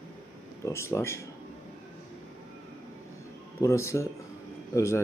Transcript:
Dostlar. Burası özel.